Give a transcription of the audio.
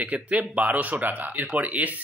সেক্ষেত্রে 1200 টাকা। এরপর এসসি।